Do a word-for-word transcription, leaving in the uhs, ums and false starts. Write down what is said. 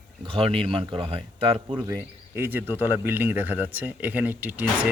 ঘর নির্মাণ করা হয়। তার পূর্বে এই যে দোতলা বিল্ডিং দেখা যাচ্ছে, এখানে একটি টিন সেট।